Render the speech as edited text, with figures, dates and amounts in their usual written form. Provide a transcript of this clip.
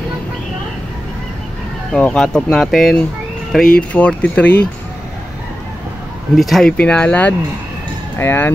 So, cut off natin 3:43. Hindi tayo pinalad. Ayan.